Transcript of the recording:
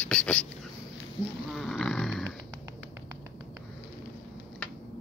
Psst, psst.